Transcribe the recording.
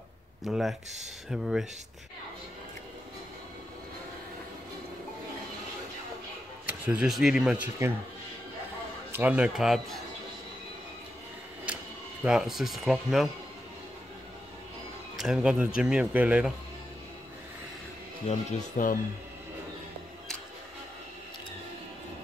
Relax, have a rest. So just eating my chicken. I got no carbs. About 6 o'clock now. I haven't gone to the gym yet, we'll go later. Yeah, I'm just